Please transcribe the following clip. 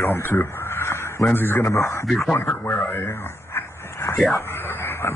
Home too. Lindsay's going to be wondering where I am. Yeah.